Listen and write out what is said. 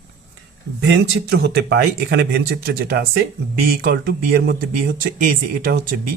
When চিত্র হতে পাই, এখানে ওয়েন চিত্রে যেটা আছে B equal to B এর মধ্যে বি হচ্ছে এই যে এটা হচ্ছে বি।